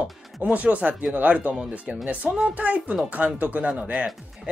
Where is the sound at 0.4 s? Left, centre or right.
Right.